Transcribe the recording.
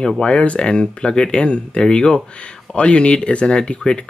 Your wires and plug it in. There you go. All you need is an adequate